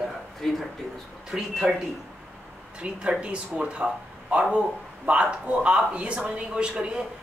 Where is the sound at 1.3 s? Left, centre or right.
Centre.